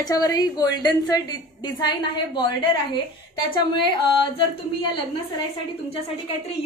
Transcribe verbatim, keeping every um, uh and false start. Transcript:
त्याच्यावरही गोल्डनचं डिझाईन आहे, बॉर्डर आहे. त्याच्यामुळे अं, जर तुम्ही या लग्न सराईसाठी तुमच्यासाठी काहीतरी.